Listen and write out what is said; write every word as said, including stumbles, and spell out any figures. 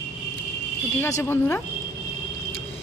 তো ঠিক আছে বন্ধুরা।